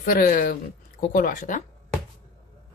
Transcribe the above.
Fără cocoloșă, da?